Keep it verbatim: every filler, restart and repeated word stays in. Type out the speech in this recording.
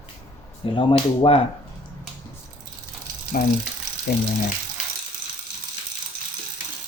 เดี๋ยวเรามาดูว่า มันเป็นยังไง